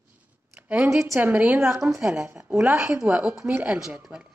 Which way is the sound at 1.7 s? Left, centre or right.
Right.